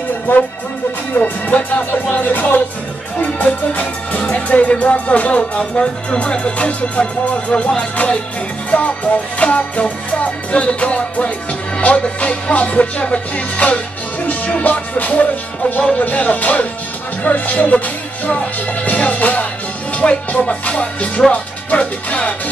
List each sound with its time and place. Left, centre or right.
1.1 s music: left